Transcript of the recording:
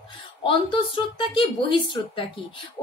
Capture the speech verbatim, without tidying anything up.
অন্তঃস্রোতটা কি, বহিঃস্রোতটা কি?